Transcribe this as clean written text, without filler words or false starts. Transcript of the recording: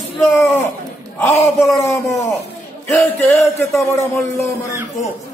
ଆ ବଳରାମ, ଏକ ଏକ ତା ବଡ଼ ମଲ୍ଲ ମାନଙ୍କୁ।